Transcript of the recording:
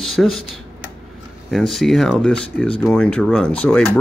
Assist and see how this is going to run. So a